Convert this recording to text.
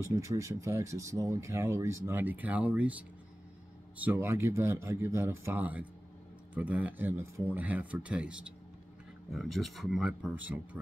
Nutrition facts, it's low in calories, 90 calories. So I give that a 5 for that, and a 4.5 for taste. Just for my personal preference.